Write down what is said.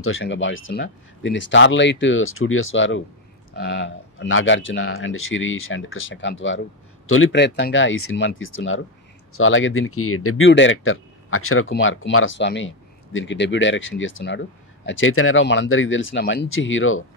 సంతోషంగా భావిస్తున్నా. దీన్ని స్టార్లైట్ స్టూడియోస్ వారు నాగార్జున అండ్ శిరీష్ అండ్ కృష్ణకాంత్ వారు తొలి ప్రయత్నంగా ఈ సినిమాని తీస్తున్నారు. సో అలాగే దీనికి డెబ్యూ డైరెక్టర్ అక్షర కుమార్ కుమారస్వామి దీనికి డెబ్యూ డైరెక్షన్ చేస్తున్నాడు. చైతన్యరావు మనందరికీ తెలిసిన మంచి హీరో.